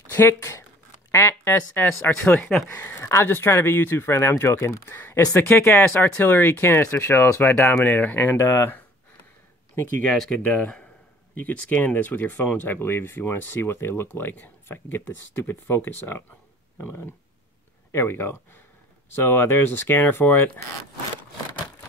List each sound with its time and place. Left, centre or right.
0.1 s speech: left
5.4 s speech: left
7.8 s speech: left
8.4 s speech: left
9.8 s speech: left
10.0 s speech: centre
10.4 s speech: left
17.9 s speech: left